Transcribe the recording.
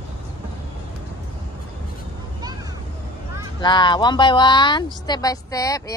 La, one by one, step by step.